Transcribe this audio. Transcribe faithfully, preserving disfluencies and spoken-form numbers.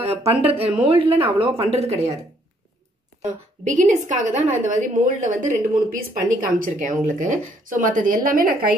பண்ணுறது மோல்டில் நான் அவ்வளோவா பண்ணுறது கிடையாது. பிகினர்ஸ்க்காக தான் நான் இந்த மாதிரி மோல்டில் வந்து ரெண்டு மூணு பீஸ் பண்ணி காமிச்சிருக்கேன் உங்களுக்கு. ஸோ மற்றது எல்லாமே நான் கை.